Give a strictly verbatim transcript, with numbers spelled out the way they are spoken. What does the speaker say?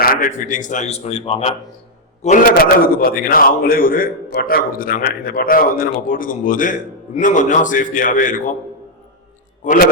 Branded fittings தான் use பண்ணியிருப்பாங்க. கொல்ல கதவுக்கு பார்த்தீங்கன்னா அவங்களே ஒரு பட்டா கொடுத்துட்டாங்க. இந்த பட்டாவை வந்து நம்ம போட்டுக்கும் போது இன்னும் கொஞ்சம் சேஃப்டியாகவே இருக்கும். கொல்ல.